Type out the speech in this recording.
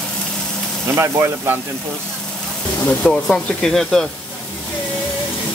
Remember I boil the plantain first. I'm gonna throw some chicken here too.